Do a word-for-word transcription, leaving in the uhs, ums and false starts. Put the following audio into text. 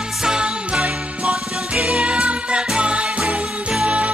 Sáng ngời một trường kiếm thép oai hùng.